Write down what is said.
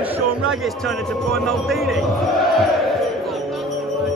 Sean Raggett's turned into Prime Maldini.